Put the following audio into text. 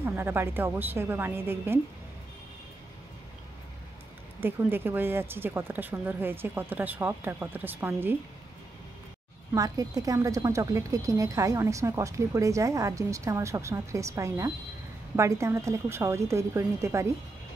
আপনারা বাড়িতে অবশ্যই একবার বানিয়ে দেখবেন। দেখুন, দেখে বোঝা যাচ্ছে যে কতটা সুন্দর হয়েছে, কতটা সফট আর কতটা স্পঞ্জি। মার্কেট থেকে আমরা যখন চকলেটকে কিনে খাই অনেক সময় কস্টলি পড়ে যায় আর জিনিসটা আমরা সবসময় ফ্রেশ পাই না। বাড়িতে আমরা তাহলে খুব সহজেই তৈরি করে নিতে পারি।